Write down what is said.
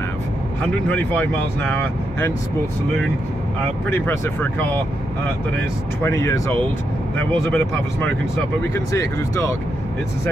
125 miles an hour, hence Sports Saloon. Pretty impressive for a car that is 20 years old. There was a bit of puff of smoke and stuff, but we couldn't see it because it was dark. It's a